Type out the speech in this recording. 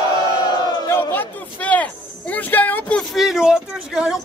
Eu boto fé. Uns ganham pro filho, outros ganham.